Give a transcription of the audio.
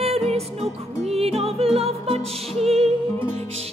There is no queen of love but she.